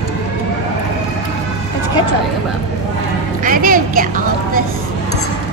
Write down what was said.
It's ketchup. I didn't get all of this.